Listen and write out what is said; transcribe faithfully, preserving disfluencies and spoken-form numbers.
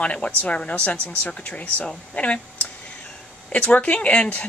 On it whatsoever, no sensing circuitry. So anyway, it's working and